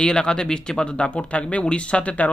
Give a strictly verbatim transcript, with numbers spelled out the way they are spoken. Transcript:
এই এলাকাতে বৃষ্টিপাতের দাপট থাকবে। উড়িষ্যাতে তেরো।